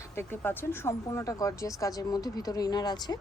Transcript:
দেখতে পাচ্ছেন সম্পূর্ণটা গর্জিয়াস কাজের মধ্যে, ভিতরে ইনার আছে।